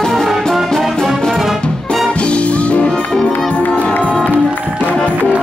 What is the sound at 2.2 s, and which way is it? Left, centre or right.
Music, left.